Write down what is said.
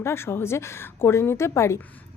সহজে করে নিতে পারি।